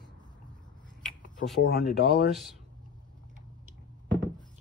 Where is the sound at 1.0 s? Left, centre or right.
Centre.